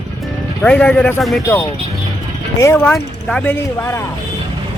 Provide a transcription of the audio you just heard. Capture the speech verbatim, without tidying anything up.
જોઈ લેજો દર્શક મિત્રો, એ વન દાબેલી વાળા.